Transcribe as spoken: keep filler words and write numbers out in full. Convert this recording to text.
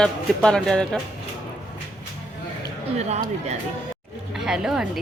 తిప్పాలంటే అదొక రాదు ఇది అది. హలో అండి.